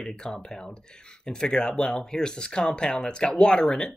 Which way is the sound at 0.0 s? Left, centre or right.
Centre.